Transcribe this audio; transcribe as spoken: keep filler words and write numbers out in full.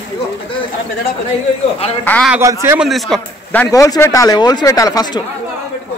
అది సేమ్ ఉంది తీసుకో. దానికి హోల్స్ పెట్టాలి, హోల్స్ పెట్టాలి ఫస్ట్.